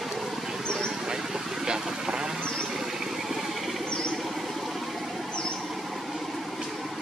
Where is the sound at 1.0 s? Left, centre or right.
Centre.